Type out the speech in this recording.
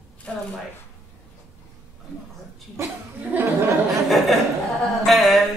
And I'm like, I'm an art teacher. And